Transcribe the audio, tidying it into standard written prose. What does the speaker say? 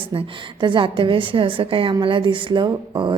नाही. तर जाते वेळेस हे असं काही आम्हाला दिसलं.